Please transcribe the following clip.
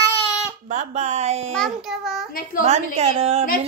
Bye bye. बंद करो। बंद करो।